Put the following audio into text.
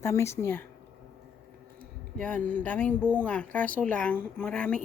Tamis niya. Yan, daming bunga. Kaso lang, maraming.